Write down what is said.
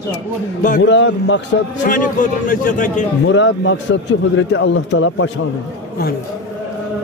مُراد مقصد سانہِ خٲطرٕ نصیحت کینٛہہ۔ مُراد مقصد چھُ حضرت اللہ تعالیٰ پہچانُن۔ اہن حظ۔